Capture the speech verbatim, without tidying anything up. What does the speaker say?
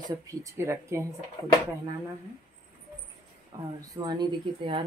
सब खींच के रखे हैं, सबको पहनाना है। और सुहानी देखिए तैयार।